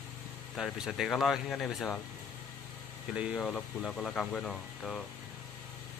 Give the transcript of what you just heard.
তাৰপিছত ডেকা ল'ৰাখিনিৰ কাৰণে বেছি ভাল, কেলৈ অলপ ক'লা ক'লা কাম কৰে ন, তো।